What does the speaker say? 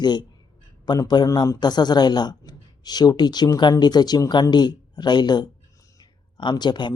पण परिणाम तसाच राहिला. शेवटी चिमकांडी तर चिमकांडी राहिलं. आमच्या फॅमिली.